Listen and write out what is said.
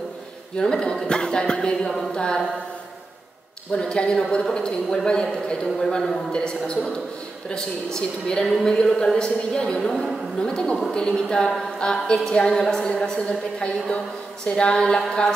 Yo no me tengo que limitar en mi medio a contar, bueno, este año no puedo porque estoy en Huelva y el pescadito en Huelva no me interesa en absoluto, pero si estuviera en un medio local de Sevilla, yo no me tengo por qué limitar a este año la celebración del pescadito será en las casas.